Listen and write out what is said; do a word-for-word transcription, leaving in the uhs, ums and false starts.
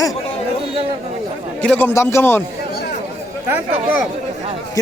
কিরকম দাম কেমন?